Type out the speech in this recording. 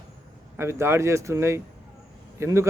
అవి దాడి చేస్తున్నాయి. ఎందుకు?